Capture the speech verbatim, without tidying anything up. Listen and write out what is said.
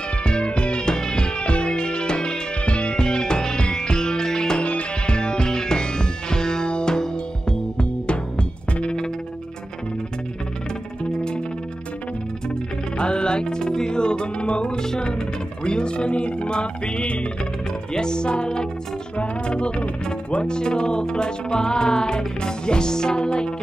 I like to feel the motion, wheels beneath my feet. Yes, I like to travel, watch it all flash by. Yes, I like